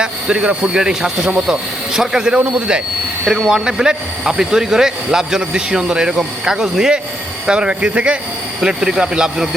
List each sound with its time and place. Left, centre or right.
0.0 s speech: centre